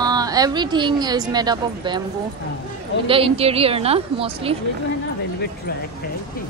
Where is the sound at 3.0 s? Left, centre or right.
Centre.